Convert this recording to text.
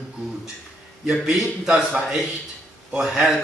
Gut. Ihr Beten, das war echt, o Herr.